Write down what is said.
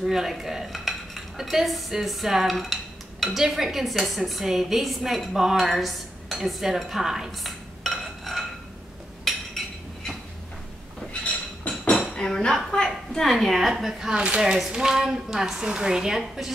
Really good. But this is a different consistency. These make bars instead of pies. And we're not quite done yet because there is one last ingredient, which